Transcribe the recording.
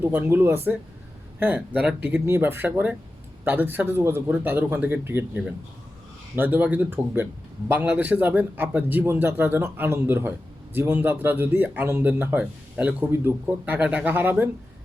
দোকানগুলো আছে, হ্যাঁ, যারা টিকিট নিয়ে ব্যবসা করে তাদের সাথে যোগাযোগ করে তাদের ওখান থেকে টিকিট নেবেন, নয়তোবা কিন্তু ঠকবেন। বাংলাদেশে যাবেন, আপনার জীবনযাত্রা যেন আনন্দের হয়। জীবনযাত্রা যদি আনন্দের না হয় তাহলে খুবই দুঃখ, টাকা টাকা হারাবেন।